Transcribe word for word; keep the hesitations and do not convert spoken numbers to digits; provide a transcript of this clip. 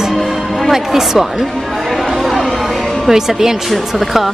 Like this one, where he's at the entrance of the castle.